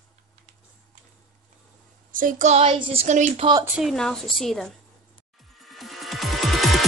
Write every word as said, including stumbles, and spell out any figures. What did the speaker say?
So guys, it's gonna be part two now, so see you then.